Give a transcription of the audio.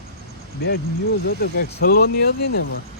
Bad news હતું, કંઈક સલોની હતી ને એમાં.